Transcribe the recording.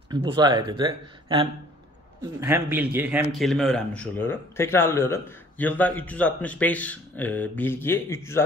Bu sayede de hem bilgi hem kelime öğrenmiş oluyorum. Tekrarlıyorum. Yılda 365 bilgi, 360